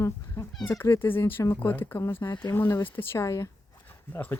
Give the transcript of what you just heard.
Закритий з іншими котиками, знаєте, йому не вистачає. Да, хоч.